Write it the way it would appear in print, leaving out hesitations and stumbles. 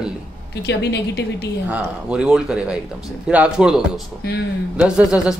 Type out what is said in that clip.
क्योंकि अभी नेगेटिविटी है। हाँ, वो रिवोल्ट करेगा एकदम से, फिर आप छोड़ दोगे उसको। 10 10 10 10।